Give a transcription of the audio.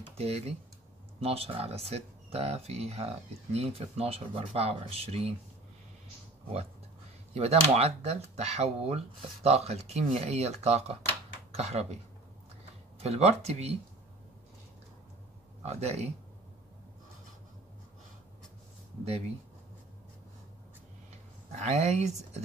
بالتالي 12 على 6 فيها 2 في 12 ب24 وات. يبقى ده معدل تحول الطاقة الكيميائية لطاقة كهربية. في ال part B، ده إيه؟ ده B. عايز.